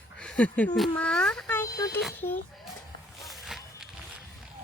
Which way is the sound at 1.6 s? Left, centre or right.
Left.